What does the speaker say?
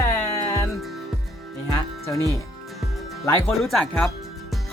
น นี่ฮะ เจ้านี่ หลายคนรู้จักครับ